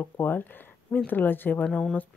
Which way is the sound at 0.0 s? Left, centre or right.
Left.